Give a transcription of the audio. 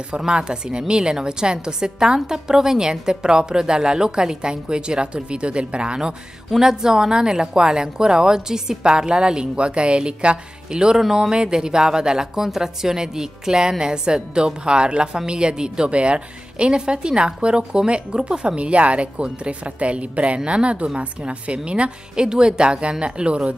Formatasi nel 1970, proveniente proprio dalla località in cui è girato il video del brano, una zona nella quale ancora oggi si parla la lingua gaelica. Il loro nome derivava dalla contrazione di Clan as Dobhar, la famiglia di Dober, e in effetti nacquero come gruppo familiare con tre fratelli Brennan, due maschi e una femmina, e due Duggan, loro.